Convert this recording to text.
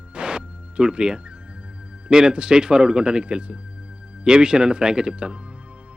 చూడు ప్రియా, నేనెంత స్ట్రైట్ ఫార్వర్డ్గా ఉంటానో నీకు తెలుసు. ఏ విషయానన్నా ఫ్రాంక్గా చెప్తాను.